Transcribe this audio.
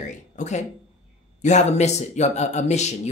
Okay. You have a mission. You have a mission. You